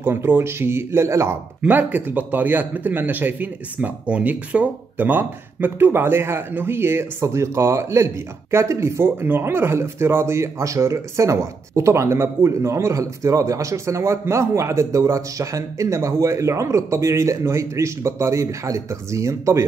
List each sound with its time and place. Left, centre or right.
0.0 s a man's voice: right
1.6 s a man's voice: right